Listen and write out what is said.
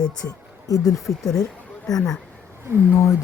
হয়েছে ঈদুল ফিতরের টানা 9।